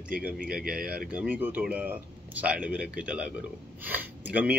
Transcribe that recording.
गमी का क्या है यार, गमी को थोड़ा साइड में रख के चला करो। गमी।